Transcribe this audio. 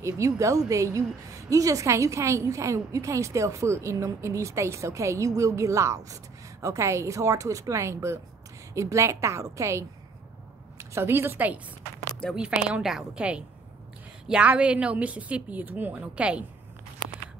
If you go there, you just can't, you can't step foot in these states, okay? You will get lost, okay? It's hard to explain, but it's blacked out, okay? So these are states that we found out, okay? Y'all already know Mississippi is one, okay?